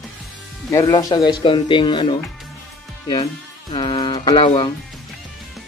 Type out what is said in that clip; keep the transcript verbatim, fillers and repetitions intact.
Meron lang siya guys kaunting ano, yan, uh, kalawang.